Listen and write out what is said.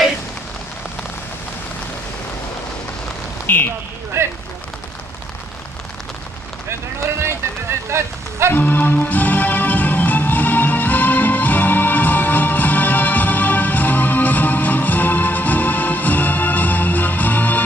Pentru onor înainte, prezentați!